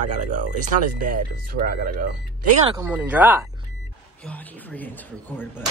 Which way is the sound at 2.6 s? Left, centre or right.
Centre.